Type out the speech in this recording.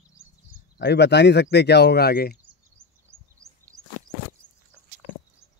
अभी बता नहीं सकते क्या होगा आगे।